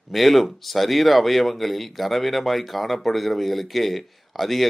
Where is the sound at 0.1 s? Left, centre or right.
Centre.